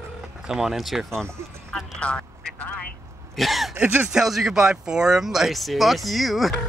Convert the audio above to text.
Come on, answer your phone. I'm sorry. Goodbye. It just tells you goodbye for him. Like, fuck you.